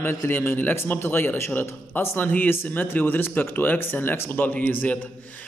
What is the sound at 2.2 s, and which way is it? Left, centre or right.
A man's voice, left.